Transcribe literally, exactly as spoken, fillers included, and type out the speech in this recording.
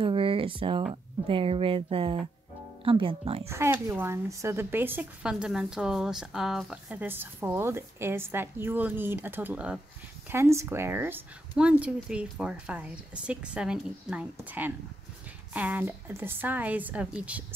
Over, so bear with the ambient noise. Hi everyone. So the basic fundamentals of this fold is that you will need a total of ten squares, one, two, three, four, five, six, seven, eight, nine, ten. And the size of each